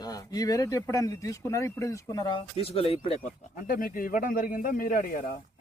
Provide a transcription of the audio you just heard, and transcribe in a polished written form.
ఈ వెరైటీ ఎప్పుడైనా తీసుకున్నారా, ఇప్పుడే తీసుకున్నారా? తీసుకోలే, ఇప్పుడే కొత్త. అంటే మీకు ఇవ్వడం జరిగిందా, మీరే అడిగారా?